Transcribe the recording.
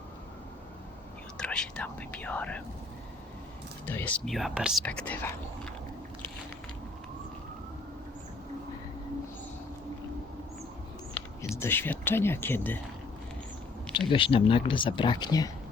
Jutro się tam wybiorę. I to jest miła perspektywa. Więc doświadczenia, kiedy czegoś nam nagle zabraknie,